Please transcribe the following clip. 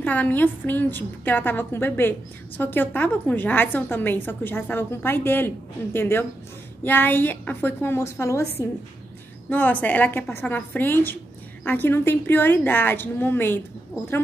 Entrar na minha frente, porque ela tava com o bebê. Só que eu tava com o Jadson também, só que o Jadson tava com o pai dele, entendeu? E aí foi que uma moça falou assim: nossa, ela quer passar na frente, aqui não tem prioridade no momento. Outra